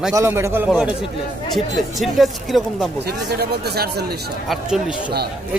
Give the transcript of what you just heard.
কলম, এটা কলম, এটা ছিটলে। ছিটলে, ছিটলে কিরকম দাম বলছে? ছিটলে সেটা বলতেছে 4800। 4800।